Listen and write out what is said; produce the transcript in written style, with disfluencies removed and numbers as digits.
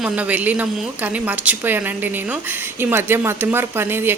మొన్న వెళ్ళినాము కానీ మర్చిపోయానండి నేను. ఈ మధ్య మతిమరుపు అనేది.